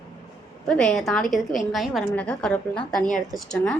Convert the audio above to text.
இப்போ தாளிக்கிறதுக்கு வெங்காயம், வரமிளகாய், கருவேப்பிலாம் தனியாக எடுத்து வச்சுட்டேங்க.